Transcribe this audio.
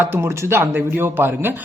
பார்த்து முடிச்சது அந்த வீடியோவை பாருங்க.